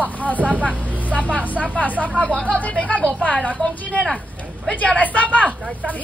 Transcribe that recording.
吼，300，300，300，300，外口这卖到500的啦，公斤的啦，欲食来300。